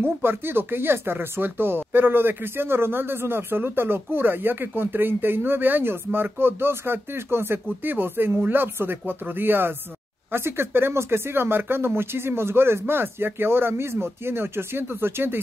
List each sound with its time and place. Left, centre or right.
0.0 s speech: right